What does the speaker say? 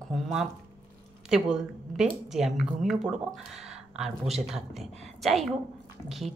ঘুমাতে বলবে যে আমি ঘুমিয়ে পড়বো আর বসে থাকতে। যাই হোক, ঘি।